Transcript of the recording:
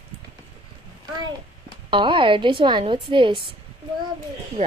R. R. This one. What's this? W.